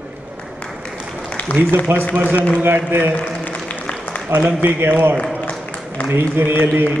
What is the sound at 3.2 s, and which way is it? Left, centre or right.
Applause, left.